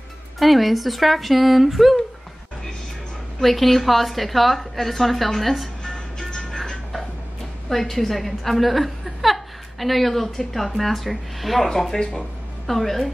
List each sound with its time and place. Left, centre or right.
0.4 s a woman's voice: centre
3.3 s a woman's voice: centre
6.1 s music: centre
6.7 s music: centre
7.7 s a woman's voice: centre